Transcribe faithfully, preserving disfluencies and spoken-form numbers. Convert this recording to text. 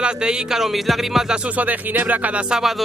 Alas de Ícaro, mis lágrimas las uso de ginebra cada sábado.